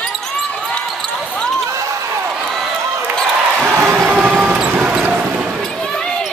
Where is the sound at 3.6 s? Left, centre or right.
Right.